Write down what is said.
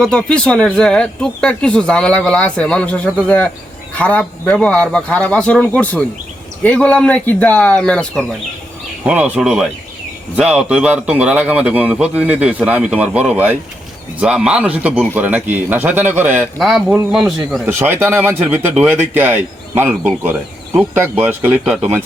তো পিছনের যে টুকটাক কিছু ঝামেলাগুলো আছে, মানুষের সাথে যে খারাপ ব্যবহার বা খারাপ আচরণ করছুন, এইগুলো আপনি কি দা ম্যানেজ করবেন? শোনো ছোট ভাই, যাও তো এবার তোমার এলাকার মধ্যে কোনো প্রতিনিধি হয়েছে না, আমি তোমার বড় ভাই। যা মানুষই তো ভুল করে নাকি না শয়তানে করে? না, ভুল মানুষই করে। তো শয়তানে মানুষের ভিতরে ঢুয়ে দেখাই মানুষ ভুল করে। টুকটাক বয়সকালে একটু একটু মানুষ।